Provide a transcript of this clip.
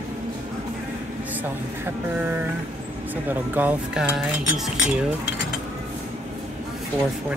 Salt and pepper. It's a little golf guy. He's cute. $4.49.